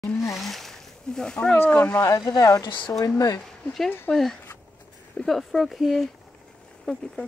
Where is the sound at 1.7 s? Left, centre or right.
Centre.